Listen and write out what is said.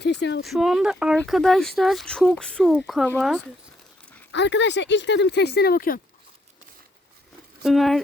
Testine bakıyorum. Şu anda arkadaşlar çok soğuk hava. Arkadaşlar, ilk tadım testine bakıyorum. Ömer.